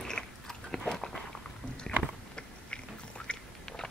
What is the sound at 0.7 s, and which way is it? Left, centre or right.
Biting, left.